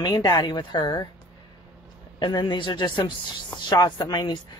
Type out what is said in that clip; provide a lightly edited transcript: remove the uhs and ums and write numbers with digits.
And Daddy with her. And then these are just some shots that my niece.